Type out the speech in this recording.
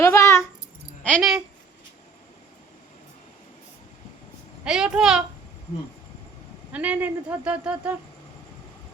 বাবা, এই নে, এই ওঠো। নে নে নে, ধর ধর ধর ধর।